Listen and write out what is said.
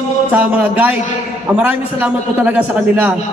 Sa mga guide. Maraming salamat po talaga sa kanila.